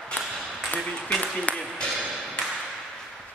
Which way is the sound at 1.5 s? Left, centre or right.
Left.